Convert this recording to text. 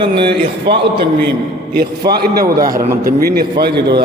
ഒന്ന് ഇഖ്ഫാഉ തൻവീൻ, ഇഖ്ഫാഇന്റെ ഉദാഹരണം, തൻവീൻ ഇഖ്ഫാ ചെയ്ത.